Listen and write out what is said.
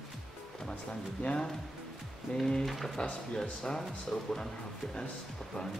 Tahapan selanjutnya, ini kertas biasa seukuran HVS, tebalnya.